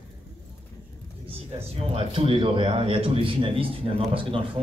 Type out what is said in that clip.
Félicitations à tous les lauréats et à tous les finalistes finalement, parce que dans le fond,